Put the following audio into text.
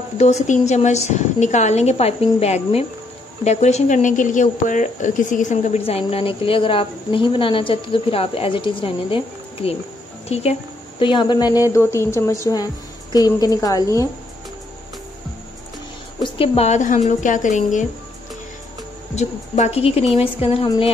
2 से 3 चम्मच निकाल लेंगे पाइपिंग बैग में डेकोरेशन करने के लिए, ऊपर किसी किस्म का भी डिज़ाइन बनाने के लिए। अगर आप नहीं बनाना चाहते तो फिर आप as it is रहने दें क्रीम, ठीक है। तो यहाँ पर मैंने 2-3 चम्मच जो है क्रीम के निकाल लिए हैं। उसके बाद हम लोग क्या करेंगे, जो बाकी की क्रीम है इसके अंदर हमने